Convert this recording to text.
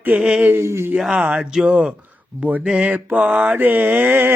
আজ মনে পড়ে।